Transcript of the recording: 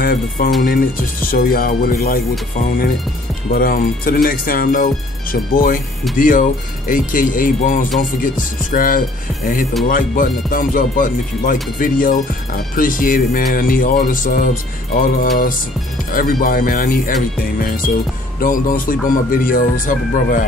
Have the phone in it just to show y'all what it like with the phone in it. But to the next time though, it's your boy Dio, aka Bonz. Don't forget to subscribe and hit the like button, the thumbs up button if you like the video. I appreciate it, man. I need all the subs, all the everybody, man. I need everything, man. So don't sleep on my videos. Help a brother out.